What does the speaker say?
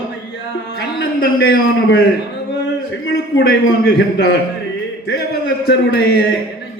கண்ணந்தங்கையானவள் சிமிழுக்கூடை வாங்குகின்றார். தேவதத்தருடைய.